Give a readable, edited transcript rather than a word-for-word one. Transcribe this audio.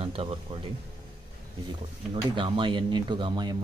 ಅಂತ ಬರ್ಕೊಳ್ಳಿ. Is equal ನೋಡಿ, gamma n into gamma m.